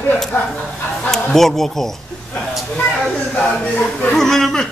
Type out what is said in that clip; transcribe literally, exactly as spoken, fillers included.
Boardwalk Hall.